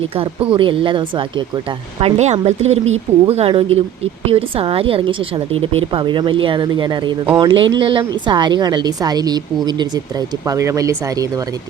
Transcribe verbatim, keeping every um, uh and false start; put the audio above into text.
കറുപ്പ് കുറി എല്ലാ ദിവസവും ആക്കി വെക്കും കേട്ടാ. പണ്ടേ അമ്പലത്തിൽ വരുമ്പോൾ ഈ പൂവ് കാണുമെങ്കിലും ഇപ്പം ഈ ഒരു സാരി ഇറങ്ങിയ ശേഷമാണ് കേട്ടോ ഇതിന്റെ പേര് പവിഴമല്ലിയാണെന്ന് ഞാൻ അറിയുന്നത്. ഓൺലൈനിലെല്ലാം ഈ സാരി കാണലുണ്ട്, ഈ സാരിയിൽ ഈ പൂവിന്റെ ഒരു ചിത്രമായിട്ട് പവിഴമല്ലി സാരി എന്ന് പറഞ്ഞിട്ട്.